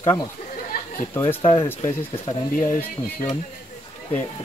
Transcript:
Buscamos que todas estas especies que están en vía de extinción.